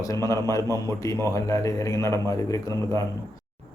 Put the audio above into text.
Cinema നടന്മാർ മമ്മൂട്ടി, മോഹൻലാൽ അല്ലെങ്കിൽ നടന്മാർ ഇവരൊക്കെ നമ്മൾ കാണുന്നു.